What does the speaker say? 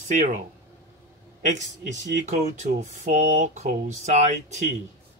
0, x is equal to 4 cosine t.